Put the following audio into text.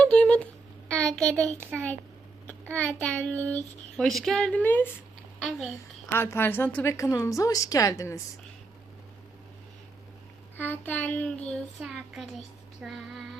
Duymadım. Arkadaşlar, Adem'iniz. Hoş geldiniz. Evet. Alparslan Tubek kanalımıza hoş geldiniz. Adem'iniz arkadaşlar.